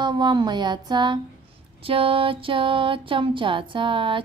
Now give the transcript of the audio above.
वाङ्मयाचा, च च चमचाचा.